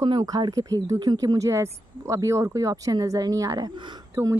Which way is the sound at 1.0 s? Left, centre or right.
Right.